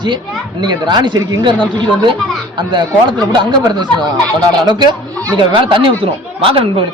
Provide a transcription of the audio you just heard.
இன்னைக்கு அந்த ராணி செடிக்கு எங்க இருந்தாலும் தூக்கிட்டு வந்து அந்த கோலத்துல போட்டு அங்க பிரதேசம் கொண்டாடுற அளவுக்கு இன்னைக்கு மேல தண்ணி ஊத்துறோம். வாங்க நண்பர்களே.